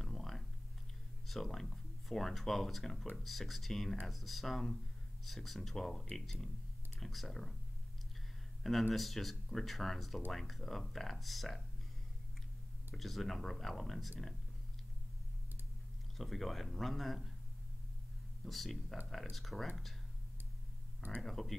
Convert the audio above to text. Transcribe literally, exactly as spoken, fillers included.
And y. So like four and twelve, it's gonna put sixteen as the sum, six and twelve, eighteen, et cetera. And then this just returns the length of that set, which is the number of elements in it. So if we go ahead and run that, you'll see that that is correct. All right, I hope you